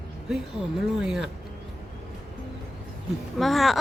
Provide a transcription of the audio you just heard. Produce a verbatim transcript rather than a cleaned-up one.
เฮ้ยหอมอร่อยอ่ะ มะพร้าว